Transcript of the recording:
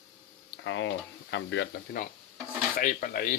เอาน้ำเดือดแล้วพี่น้อง ใส่ปลาไหล